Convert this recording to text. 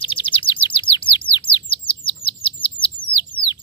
(no speech)